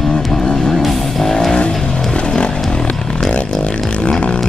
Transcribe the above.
(no speech)